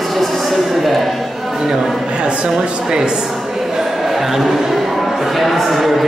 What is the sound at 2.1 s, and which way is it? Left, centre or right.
Speech, right.